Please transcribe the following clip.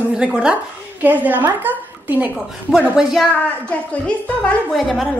Y recordad que es de la marca Tineco. Bueno, pues ya estoy lista, ¿vale? Voy a llamar a los